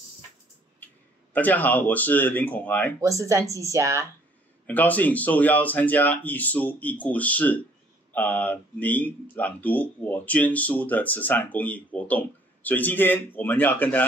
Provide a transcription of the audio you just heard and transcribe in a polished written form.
大家好，我是林孔怀，我是詹继霞，很高兴受邀参加一书一故事，您朗读我捐书的慈善公益活动。所以今天我们要跟大家。